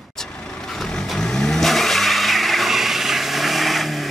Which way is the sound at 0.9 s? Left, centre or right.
Centre.